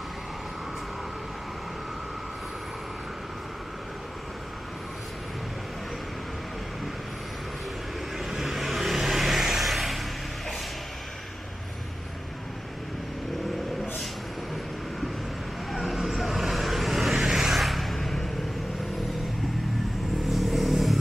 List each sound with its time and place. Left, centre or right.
8.2 s vehicle: centre
15.7 s vehicle: centre
20.2 s vehicle: centre